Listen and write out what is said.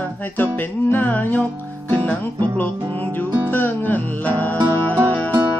ให้เจ้าเป็นนายก คือหนังปกลกอยู่เธอเงินล้าน